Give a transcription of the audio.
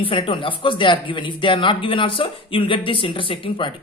Infinite only. Of course they are given. If they are not given also, you will get this intersecting point.